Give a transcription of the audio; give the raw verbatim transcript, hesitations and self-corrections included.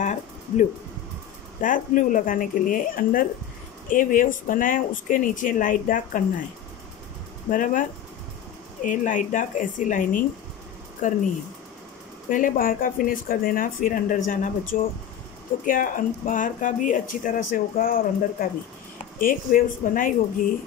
Dark blue. Dark blue लगाने के लिए अंदर ये वेव्स बनाए, उसके नीचे लाइट डार्क करना है, बराबर। ये लाइट डार्क ऐसी लाइनिंग करनी है। पहले बाहर का फिनिश कर देना, फिर अंदर जाना बच्चों। तो क्या बाहर का भी अच्छी तरह से होगा और अंदर का भी। एक वेव्स बनाई होगी।